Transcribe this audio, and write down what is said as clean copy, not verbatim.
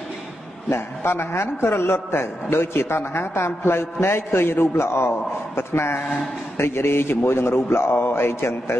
ណា តណ្ហាហ្នឹងក៏រលត់ទៅ ដូចជាតណ្ហាតាមផ្លូវភ្នែកឃើញរូបល្អ ប្រាថ្នារីករាយជាមួយនឹងរូបល្អអីចឹងទៅ។